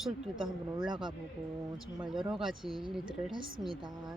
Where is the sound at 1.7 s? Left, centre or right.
Centre.